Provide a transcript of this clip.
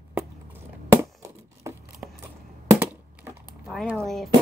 Finally.